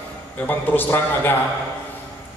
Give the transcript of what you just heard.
Memang terus terang agak